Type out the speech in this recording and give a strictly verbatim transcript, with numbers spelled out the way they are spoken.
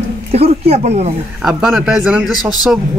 তেখেতক কি আহ্বান জনাব? আহ্বান এটাই জনাম যে স্বচ্ছ।